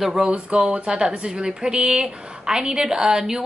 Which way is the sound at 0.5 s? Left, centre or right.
Right.